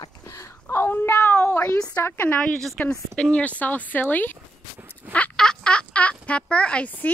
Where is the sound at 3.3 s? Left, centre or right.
Centre.